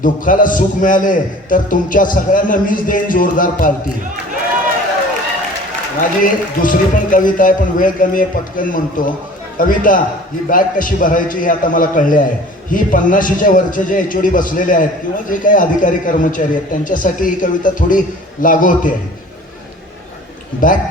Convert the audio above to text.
दुःखाला सुख मिळाले तर तुमच्या सगळ्यांना मीच देईन जोरदार पार्टी. माझी दुसरी पण कविता आहे, पण वेळ कमी आहे, पटकन म्हणतो. कविता ही बॅग कशी भरायची हे आता मला कळले आहे. ही 50च्या वरचे जे HOD बसलेले आहेत किंवा जे काही अधिकारी कर्मचारी आहेत, त्यांच्यासाठी ही कविता थोडी लागू होते. बॅग.